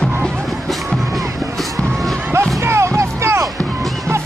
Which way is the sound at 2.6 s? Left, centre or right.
Right.